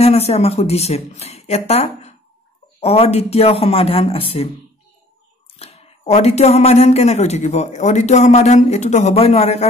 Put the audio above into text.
আছে আমাক সুধিছে। এটা অদ্বিতীয় সমাধান আছে। অদ্বিতীয় সমাধান কেনেকৈ থাকিব? অদ্বিতীয় সমাধান এইটোতো হ'বই নোৱাৰে।